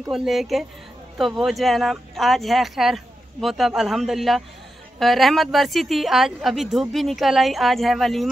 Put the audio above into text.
को लेके। तो वो जो है ना आज है, खैर वो तो अब अल्हम्दुलिल्लाह रहमत बरसी थी, आज अभी धूप भी निकल आई, आज है वलीमा।